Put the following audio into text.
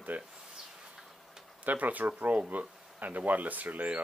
The temperature probe and the wireless relay.